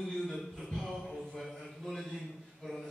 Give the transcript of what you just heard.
Knew the power of acknowledging or.